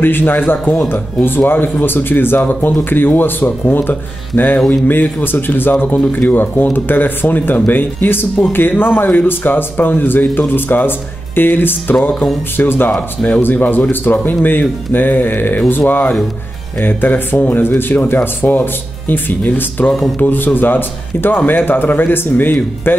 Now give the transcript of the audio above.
Originais da conta, o usuário que você utilizava quando criou a sua conta, né, o e-mail que você utilizava quando criou a conta, o telefone também. Isso porque na maioria dos casos, para não dizer em todos os casos, eles trocam seus dados, né? Os invasores trocam e-mail, né, usuário, telefone, às vezes tiram até as fotos, enfim, eles trocam todos os seus dados. Então a Meta, através desse e-mail, pede